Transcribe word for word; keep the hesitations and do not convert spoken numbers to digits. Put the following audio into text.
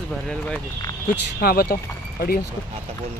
भरलेलं पाहिजे. कुछ, हाँ, बताओ ऑडियंस को. आता बोल.